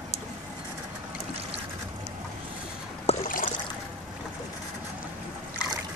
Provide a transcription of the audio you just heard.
(no speech)